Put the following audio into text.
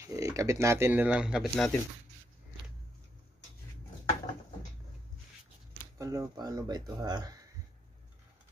Eh, kabit natin na lang, kabit natin. Paano ba ito ha?